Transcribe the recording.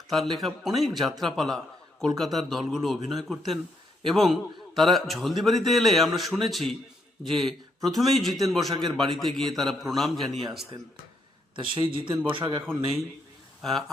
তার লেখা অনেক যাত্রাপালা কলকাতার দলগুলো অভিনয় করতেন এবং তারা হলদিবাড়িতে এলে আমরা শুনেছি যে প্রথমেই জিতেন বসাকের বাড়িতে গিয়ে তারা প্রণাম জানিয়ে আসতেন। তা সেই জিতেন বসাক এখন নেই।